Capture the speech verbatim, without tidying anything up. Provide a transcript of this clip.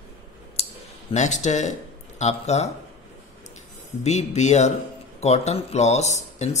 Next है आपका, we wear cotton clothes in.